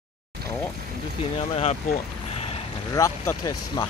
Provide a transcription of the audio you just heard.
Ja, nu befinner jag mig här på Ratatesma.